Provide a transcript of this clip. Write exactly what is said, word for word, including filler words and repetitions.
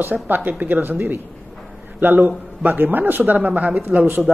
Saya pakai pikiran sendiri. Lalu bagaimana saudara memahami itu? Lalu saudara